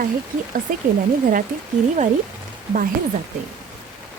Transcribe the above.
आहे की असे केल्याने घरातील किरीवारी बाहेर जाते.